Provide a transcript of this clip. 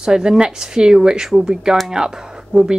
So the next few which will be going up will be